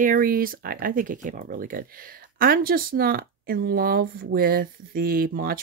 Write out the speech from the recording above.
Berries. I think it came out really good. I'm just not in love with the Mod